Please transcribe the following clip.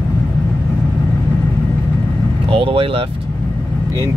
All the way left. In.